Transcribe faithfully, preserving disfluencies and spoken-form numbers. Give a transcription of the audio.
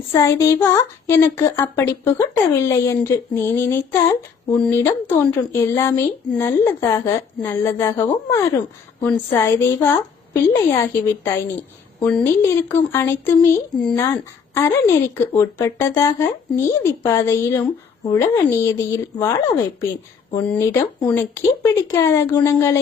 சாய்தேவா, எனக்கு அப்படி புகட்டவில்லை என்று நீ நினைத்தால் உன்னிடம் தோன்றும் எல்லாமே நல்லதாக நல்லதாகவும் மாறும். உன் சாய்தேவா பிள்ளையாகிவிட்டாய் நீ. உன்னில் இருக்கும் அனைத்துமே நான் அறநெறிக்கு உட்பட்டதாக நீதி பாதையிலும் உலக நியதியில் வாழ வைப்பேன். உன்னிடம் உனக்கே பிடிக்காத குணங்களை.